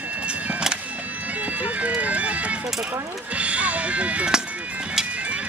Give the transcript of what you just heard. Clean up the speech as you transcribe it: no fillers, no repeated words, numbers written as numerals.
Co to koniec?